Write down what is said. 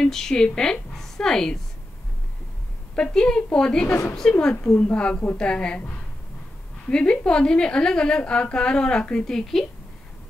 Shape and size. पत्तियां एक पौधे का सबसे महत्वपूर्ण भाग होता है। विभिन्न पौधे में अलग अलग आकार और आकृति की।